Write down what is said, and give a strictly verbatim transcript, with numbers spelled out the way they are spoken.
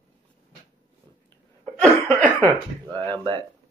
Alright, I'm back.